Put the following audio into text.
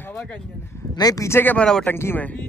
हवा का इंजन है। नहीं, पीछे क्या भरा हुआ टंकी में?